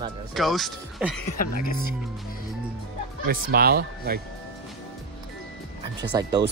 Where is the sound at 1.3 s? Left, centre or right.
Left.